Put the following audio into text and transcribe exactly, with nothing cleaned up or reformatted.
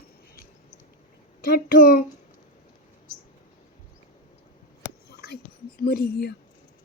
છઠ્ઠો. મરી ગયા.